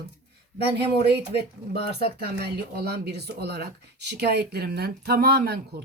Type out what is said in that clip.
Ben hemoroid ve bağırsak tembelliği olan birisi olarak şikayetlerimden tamamen kurtuldum.